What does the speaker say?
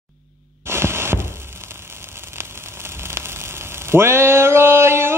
Where are you?